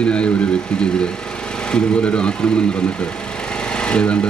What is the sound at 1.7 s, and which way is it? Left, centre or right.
Speech, left.